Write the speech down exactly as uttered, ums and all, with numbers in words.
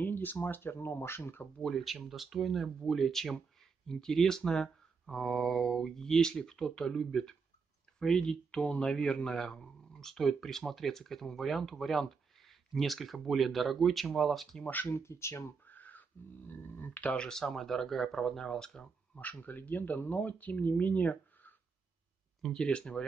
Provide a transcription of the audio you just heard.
Эндис Мастер, но машинка более чем достойная, более чем интересная. Если кто-то любит фейдить, то, наверное, стоит присмотреться к этому варианту. Вариант несколько более дорогой, чем валовские машинки, чем та же самая дорогая проводная валовская машинка Легенда, но, тем не менее, интересный вариант.